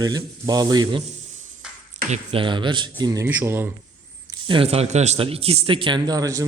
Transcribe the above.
Bağlayalım. Hep beraber dinlemiş olalım. Evet arkadaşlar, ikisi de kendi aracın.